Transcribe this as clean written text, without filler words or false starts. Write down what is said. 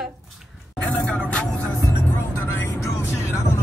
And I got a rose that's in the grove that I ain't drove shit. I don't know.